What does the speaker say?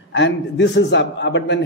And this is abutment.